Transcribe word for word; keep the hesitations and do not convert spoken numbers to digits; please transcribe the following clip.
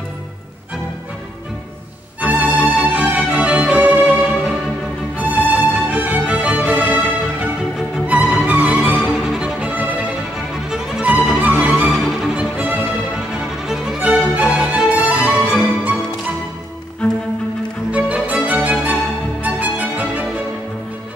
(no speech)